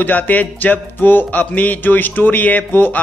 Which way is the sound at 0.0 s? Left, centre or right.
Left.